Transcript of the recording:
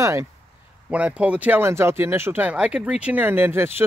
When I pull the tail ends out the initial time, I could reach in there and then it's just